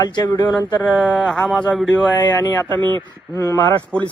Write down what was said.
कालच्या व्हिडिओ नंतर हा माझा व्हिडिओ आहे आणि आता मी महाराष्ट्र पोलीस.